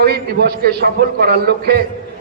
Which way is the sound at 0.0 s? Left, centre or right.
Right.